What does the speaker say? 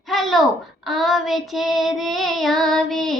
Hello, આવે છે રે આવે.